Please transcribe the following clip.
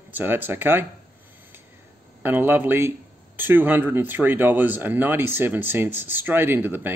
So that's okay. And a lovely $203.97 straight into the bank.